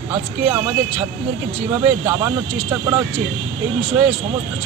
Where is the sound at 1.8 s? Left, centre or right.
Centre.